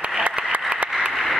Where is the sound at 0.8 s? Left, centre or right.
Right.